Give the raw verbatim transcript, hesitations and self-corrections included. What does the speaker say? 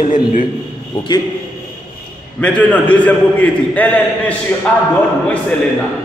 L N deux. Ok? Maintenant, deuxième propriété, L N un sur A donne moins L N A.